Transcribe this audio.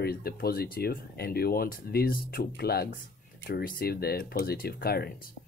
Is the positive, and we want these two plugs to receive the positive current.